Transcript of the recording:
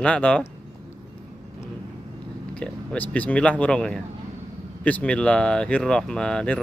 Enak toh? Oke, wis bismillah burung ya. Bismillahirrahmanirrahim.